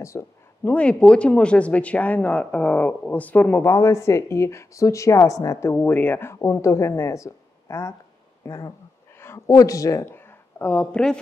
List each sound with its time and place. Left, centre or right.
0.0 s speech: left
0.7 s speech: centre
3.6 s speech: left
5.7 s speech: left
9.2 s a sound: left
9.6 s speech: left
10.1 s speech: left